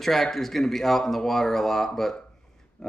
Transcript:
Tractor's going to be out in the water a lot, but